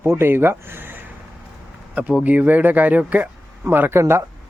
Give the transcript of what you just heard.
Support ചെയ്യുക. അപ്പോൾ give വേയുടെ കാര്യമൊക്കെ മറക്കണ്ട.